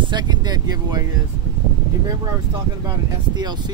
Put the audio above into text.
Second dead giveaway is, do you remember I was talking about an SDLC